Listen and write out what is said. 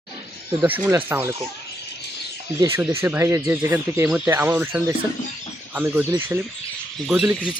তো দর্শক মণ্ডলী, আসসালামু আলাইকুম। দেশ ও দেশের বাইরে যে যেখান থেকে এই মুহূর্তে আমার অনুষ্ঠান দেখছেন, আমি গদুলি সেলিম, গদুলি কৃষি।